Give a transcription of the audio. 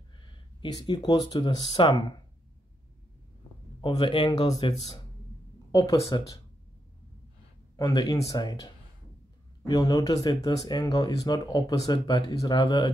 is equals to the sum of the angles that's opposite on the inside. You'll notice that this angle is not opposite but is rather.